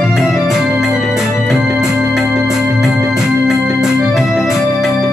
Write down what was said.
(no speech)